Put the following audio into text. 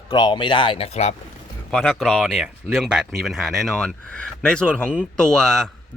กรอไม่ได้นะครับ เพราะถ้ากรอเนี่ยเรื่องแบตมีปัญหาแน่นอน ในส่วนของตัว